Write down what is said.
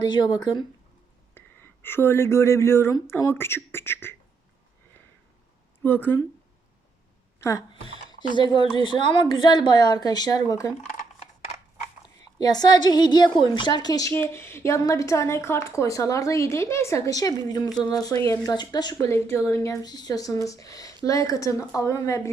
Sadece bakın. Şöyle görebiliyorum ama küçük küçük. Bakın. Ha. Siz de gördüysünüz ama güzel bayağı arkadaşlar, bakın. Ya sadece hediye koymuşlar. Keşke yanına bir tane kart koysalar da iyiydi. Neyse arkadaşlar, bir videomuzun daha sonra yanında açıklar. Şu böyle videoların gelmesi istiyorsanız like atın, abone ve